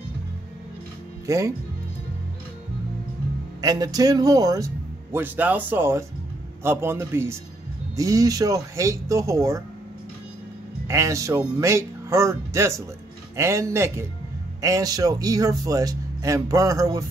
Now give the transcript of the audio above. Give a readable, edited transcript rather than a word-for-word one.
Okay? And the 10 horns which thou sawest up on the beast, these shall hate the whore, and shall make her desolate and naked, and shall eat her flesh and burn her with